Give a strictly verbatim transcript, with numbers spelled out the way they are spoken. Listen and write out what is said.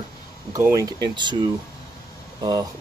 Going into uh,